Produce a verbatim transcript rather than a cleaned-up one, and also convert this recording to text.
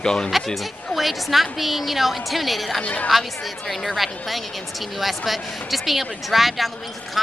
I think Going into the season? taking away just not being, you know, intimidated. I mean, obviously it's very nerve-wracking playing against Team U S, but just being able to drive down the wings with